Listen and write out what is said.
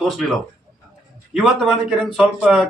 ತೋರಿಸ್ಲಿಲ್ಲ ಅವ್ರು. ಇವತ್ತು ಬಂದ ಕಿರಿಂದ ಸ್ವಲ್ಪ.